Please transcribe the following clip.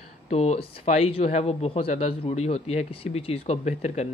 तो सफाई जो है वो बहुत ज़्यादा ज़रूरी होती है किसी भी चीज़ को बेहतर करने।